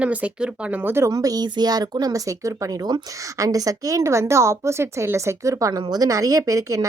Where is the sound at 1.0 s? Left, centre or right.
Right.